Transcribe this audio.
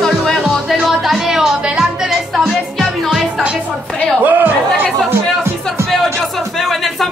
Luego te lo atareo, delante de esta bestia vino esta que es Orfeo. Esta que es Orfeo, sí surfeo, yo surfeo en el San